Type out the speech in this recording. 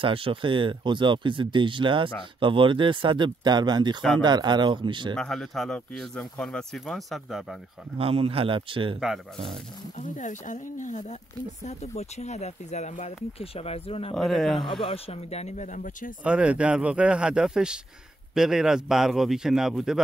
سرشاخه حوزه آبخیز دجله است و وارد سد دربندیخان در عراق می‌شه. محل تلاقی زمکان و سیروان سد دربندیخان، همون حلبچه. بله. آقای درویش، الان این سد رو با چه هدفی زدن؟ با هدف این کشاورزی رو نبودن، آب آشامیدنی بدن، با چه؟ آره، در واقع هدفش به غیر از برقابی که نبوده.